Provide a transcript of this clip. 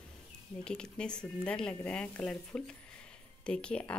देखिए कितने सुंदर लग रहे हैं, कलरफुल। देखिए आप।